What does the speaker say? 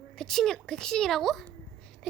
백신이라고?